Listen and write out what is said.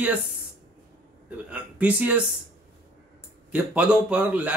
PCS के पदों पर।